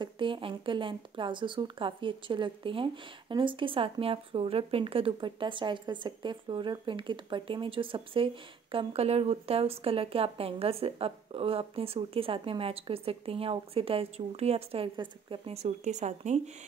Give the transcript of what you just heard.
सकते हैं। Ankle length palazzo suit काफ़ी अच्छे लगते हैं एंड उसके साथ में आप फ्लोरल प्रिंट का दुपट्टा स्टाइल कर सकते हैं। फ्लोरल प्रिंट के दुपट्टे में जो सबसे कम कलर होता है उस कलर के आप बैंगल्स अपने सूट के साथ में मैच कर सकते हैं या ऑक्सीडाइज ज्वेलरी आप स्टाइल कर सकते हैं अपने सूट के साथ में।